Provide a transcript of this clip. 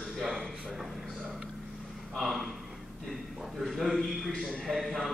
Is going, type thing, so. There's no decrease in headcount.